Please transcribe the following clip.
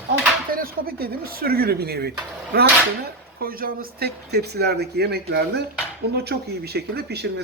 Aslında teleskopik dediğimiz sürgülü bir nevi. Rahatça koyacağınız tek tepsilerdeki yemeklerde bunu çok iyi bir şekilde pişirmesi.